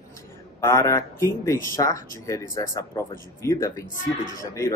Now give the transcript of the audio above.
Para quem deixar de realizar essa prova de vida vencida de janeiro